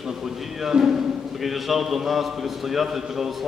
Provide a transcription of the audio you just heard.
Подія. Приїжджав до нас предстоятель православної.